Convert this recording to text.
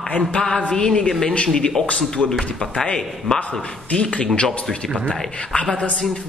Ein paar wenige Menschen, die die Ochsentour durch die Partei machen, die kriegen Jobs durch die Partei. Aber das sind